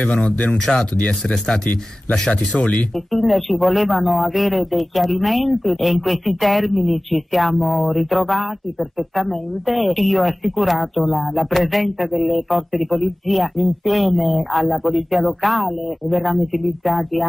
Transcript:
Avevano denunciato di essere stati lasciati soli? I sindaci volevano avere dei chiarimenti e in questi termini ci siamo ritrovati perfettamente. Io ho assicurato la presenza delle forze di polizia insieme alla polizia locale, verranno utilizzati